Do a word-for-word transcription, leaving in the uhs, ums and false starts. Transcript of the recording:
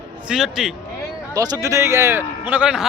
ছেষট্টি। দর্শক যদি মনে করেন।